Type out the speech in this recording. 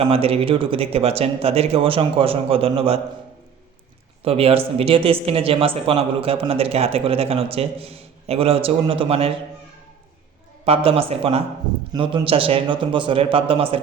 আমাদের এই ভিডিওটুকু দেখতে পাচ্ছেন, তাদেরকে অসংখ্য অসংখ্য ধন্যবাদ। তো ভিউয়ার্স, ভিডিওতে স্ক্রিনে যে মাছের পোনাগুলোকে আপনাদেরকে হাতে করে দেখানো হচ্ছে, এগুলো হচ্ছে উন্নত মানের পাবদা মাছের পোনা, নতুন চাষের নতুন বছরের পাবদা মাছের।